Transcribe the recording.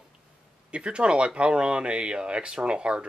If you're trying to like power on a external hard